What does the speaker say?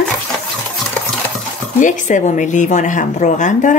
1/3 لیوان هم روغن دارم.